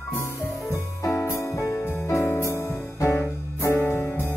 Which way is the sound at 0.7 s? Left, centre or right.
Left.